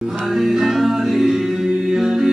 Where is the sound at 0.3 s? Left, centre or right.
Centre.